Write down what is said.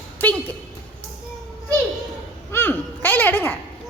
Pink. கையில் எடுங்க.